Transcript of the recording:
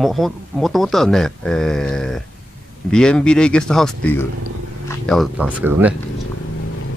もともとはね、ビエンビレイゲストハウスっていう宿だったんですけどね。